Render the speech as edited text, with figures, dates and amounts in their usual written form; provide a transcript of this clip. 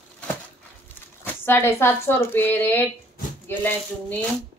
750 रुपये रेट, गेला चुन्नी।